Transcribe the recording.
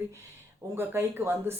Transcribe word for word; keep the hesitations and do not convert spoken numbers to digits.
உங்கள் கைக்கு வந்து.